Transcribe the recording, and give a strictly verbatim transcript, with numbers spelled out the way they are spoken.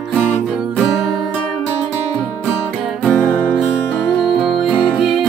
Delivering love. Ooh, you give.